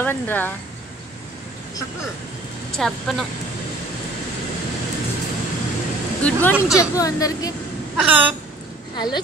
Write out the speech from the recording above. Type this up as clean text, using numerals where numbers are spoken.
రా చెప్పను. Good morning చెప్పు అందరికి. హలో.